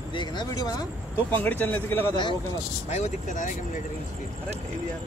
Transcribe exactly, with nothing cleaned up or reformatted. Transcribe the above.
देखना वीडियो बना। तो पंखड़ी चलने से लगा था, रोके मत। भाई वो दिक्कत आ रही है कम उसकी। अरे कहीं भी यार।